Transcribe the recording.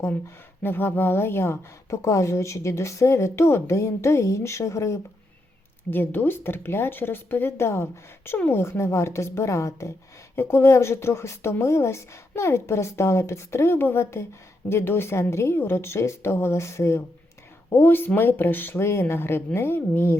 Не вгавала я, показуючи дідусеві то один, то інший гриб. Дідусь терпляче розповідав, чому їх не варто збирати. І коли я вже трохи стомилась, навіть перестала підстрибувати, дідусь Андрій урочисто оголосив: "Ось ми прийшли на грибне місце.